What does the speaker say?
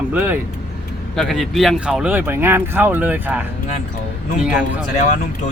เลย แล้วก็สิเลี้ยงเขาเลยไปงานเข้าเลยค่ะ งานเขานุ่มโจ มีงานเข้า แสดงว่านุ่มโจ